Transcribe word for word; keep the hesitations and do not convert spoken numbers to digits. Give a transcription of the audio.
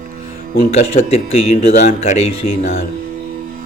உன் கஷ்டத்திற்கு இன்றுதான் கடைசி நாள்.